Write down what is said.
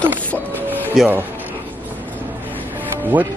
The fuck? Yo. What?